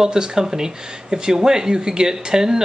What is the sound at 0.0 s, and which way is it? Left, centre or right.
Speech, centre.